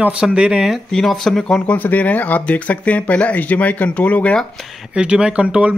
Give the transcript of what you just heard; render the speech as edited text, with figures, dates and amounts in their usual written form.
Option दे रहे हैं। तीन ऑप्शन में कौन कौन से दे रहे हैं आप देख सकते हैं। पहला HDMI control हो गया। HDMI control.